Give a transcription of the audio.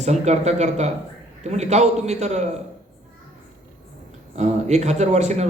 संग करता करता ते म्हणले, का हो तुम्ही तर 1000 वर्षांनी.